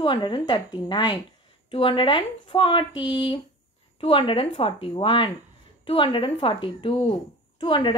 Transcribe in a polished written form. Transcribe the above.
239, 240, 241, 242, 200.